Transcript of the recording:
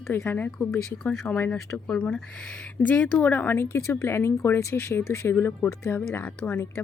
তো এখানে আর খুব বেশিক্ষণ সময় নষ্ট করব না, যেহেতু ওরা অনেক কিছু প্ল্যানিং করেছে সেহেতু সেগুলো করতে হবে। রাতও অনেকটা।